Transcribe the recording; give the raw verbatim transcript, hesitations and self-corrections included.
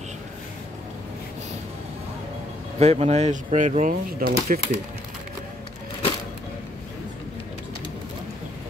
Vietnamese bread rolls, a dollar fifty.